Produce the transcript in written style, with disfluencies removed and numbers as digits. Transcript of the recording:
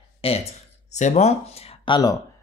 Être. C'est bon? Alors.